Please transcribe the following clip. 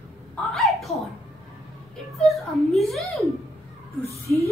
I thought it was amazing to see.